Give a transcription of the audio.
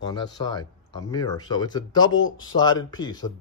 On that side, a mirror. So it's a double-sided piece, a